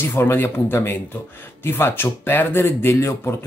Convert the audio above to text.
Forma di appuntamento. Ti faccio perdere delle opportunità.